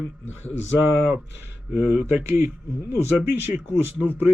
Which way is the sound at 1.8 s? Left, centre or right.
Right.